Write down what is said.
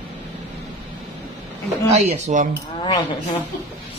Ay, aswang.